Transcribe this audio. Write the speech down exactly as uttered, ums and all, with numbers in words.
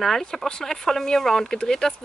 Ich habe auch schon ein Follow Me Around gedreht. Das